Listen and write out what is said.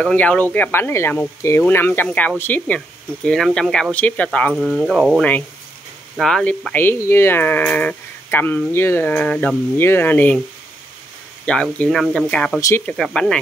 Con giao lưu cái cặp bánh này là 1.500.000 bao ship nha, 1.500.000 bao ship cho toàn cái bộ này. Đó, clip 7 với cầm với đùm với niềng. Rồi 1.500.000 bao ship cho cái cặp bánh này.